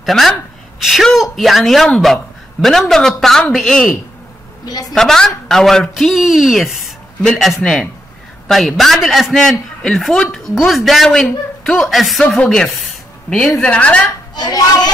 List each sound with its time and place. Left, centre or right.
0.0 s a man's voice: centre
4.6 s a woman's voice: left
4.9 s a man's voice: centre
14.3 s a child's voice: left